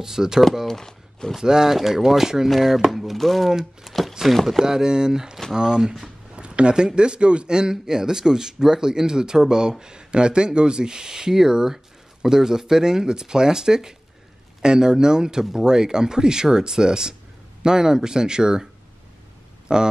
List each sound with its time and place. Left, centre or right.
0.0 s speech: centre
0.7 s speech: centre
1.4 s speech: centre
4.6 s speech: centre
19.7 s speech: centre